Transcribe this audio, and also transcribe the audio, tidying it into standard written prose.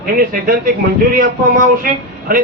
એમની સૈદ્ધાંતિક મંજૂરી આપવામાં આવશે અને.